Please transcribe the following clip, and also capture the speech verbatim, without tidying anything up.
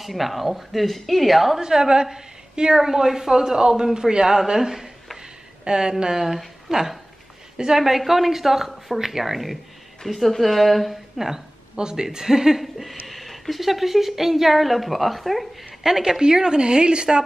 Maximaal. Dus ideaal. Dus we hebben hier een mooi fotoalbum voor Jade. En uh, nou, we zijn bij Koningsdag vorig jaar nu. Dus dat uh, nou, was dit. Dus we zijn precies een jaar lopen we achter. En ik heb hier nog een hele stapel.